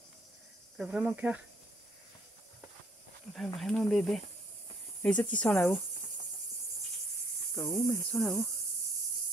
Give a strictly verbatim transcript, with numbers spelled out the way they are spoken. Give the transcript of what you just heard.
Pas vraiment cœur. Enfin, vraiment bébé. Les autres, ils sont là-haut. Je sais pas où, mais ils sont là-haut.